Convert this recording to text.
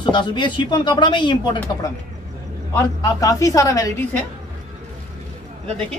110 रुपये शिफॉन कपड़ा में, इम्पोर्टेड कपड़ा में, और काफी सारा वेराइटीज है। इधर देखिए।